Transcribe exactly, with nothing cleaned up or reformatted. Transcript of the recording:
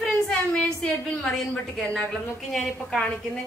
Friends, I Mercy Edwin, Marian Boutique, Ernakulam. നോക്കി, ഞാനിപ്പോൾ കാണിക്കുന്ന.